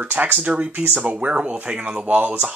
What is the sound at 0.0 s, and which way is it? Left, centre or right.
Speech, right.